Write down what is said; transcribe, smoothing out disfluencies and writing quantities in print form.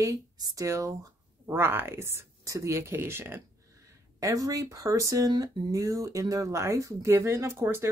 Still rise to the occasion. Every person new in their life, given, of course, their